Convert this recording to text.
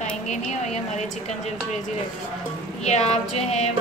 आएंगे नहीं। और ये हमारे चिकन जलफ्रेजी रेडी। ये आप जो हैं।